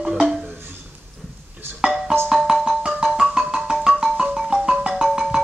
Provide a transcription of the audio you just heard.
La vie de ce commerçant.